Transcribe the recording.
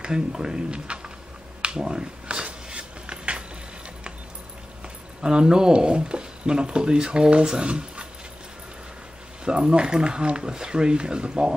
Pink, green, white. And I know when I put these holes in that I'm not going to have a 3 at the bottom.